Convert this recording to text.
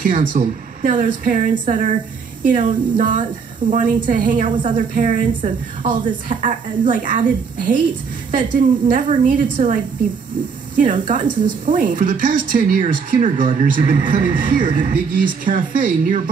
Canceled. Now there's parents that are, you know, not wanting to hang out with other parents and all this like added hate that never needed to like be, you know, gotten to this point. For the past 10 years, kindergartners have been coming here to Big E's Cafe nearby.